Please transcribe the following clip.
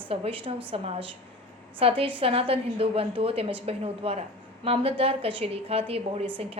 વૈષ્ણવ સમાજ સાથે જ સનાતન હિન્દુ બંધુઓ તેમજ બહેનો દ્વારા મામલતદાર કચેરી ખાતે બહોળી સંખ્યા.